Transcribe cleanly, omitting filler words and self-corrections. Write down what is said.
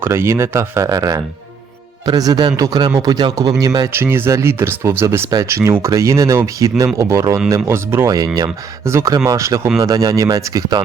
України та ФРН. Президент окремо подякував Німеччині за лідерство в забезпеченні України необхідним оборонним озброєнням, зокрема шляхом надання німецьких